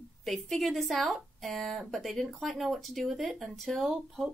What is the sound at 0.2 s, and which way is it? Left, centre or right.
Speech, centre.